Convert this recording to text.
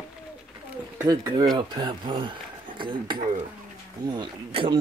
Good girl, Peppa. Good girl. Come on, come.